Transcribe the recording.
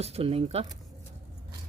వస్తున్నాయి ఇంకా.